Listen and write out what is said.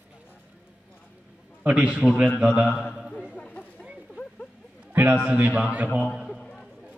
ᱟᱹᱰᱤ ᱥᱩᱨ ᱨᱮᱱ ᱫᱟᱫᱟ, ᱯᱮᱲᱟ ᱥᱟᱹᱜᱟᱹᱭ ᱵᱟᱝ ᱨᱮᱦᱚᱸ᱾